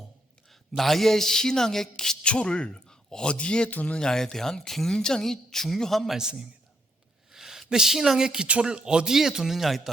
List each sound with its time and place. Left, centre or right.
0.8 s speech: centre
2.2 s a man's voice: left
3.7 s speech: left
3.9 s speech: centre
6.1 s speech: centre